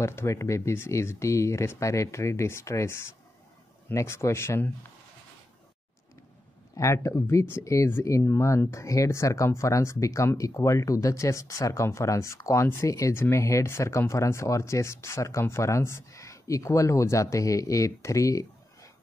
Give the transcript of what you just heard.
Birth weight babies is D, respiratory distress. Next question. At which age in month head circumference become equal to the chest circumference? कौन से as में head circumference और chest circumference equal हो जाते हैं? A 3।